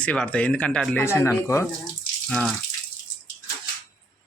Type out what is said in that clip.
పడతాయి, ఎందుకంటే అది లేచింది అనుకో. కదా.